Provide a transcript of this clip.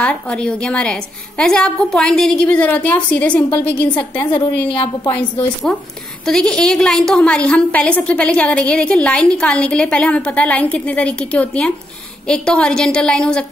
और ये हो गया हमारा एस। वैसे आपको पॉइंट देने की भी जरूरत नहीं है, आप सीधे सिंपल भी गिन सकते हैं, जरूरी नहीं आपको पॉइंट्स दो इसको। तो देखिए एक लाइन तो हमारी, हम पहले सबसे पहले क्या करेंगे, देखिए लाइन निकालने के लिए पहले हमें पता है लाइन कितने तरीके की होती है। एक तो हॉरिजॉन्टल लाइन हो सकती